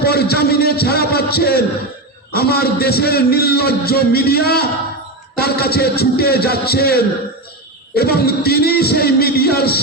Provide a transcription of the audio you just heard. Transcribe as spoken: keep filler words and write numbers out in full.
পর জামিনে ছাড়া পাচ্ছেন। আমার দেশের নির্লজ্জ মিডিয়া তার কাছে ছুটে যাচ্ছেন এবং তিনি সেই মিডিয়ার।